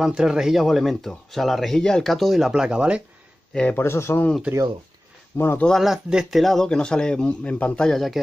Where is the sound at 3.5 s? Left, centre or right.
Centre.